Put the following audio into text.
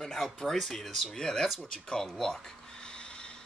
How pricey it is. So yeah, that's what you call luck.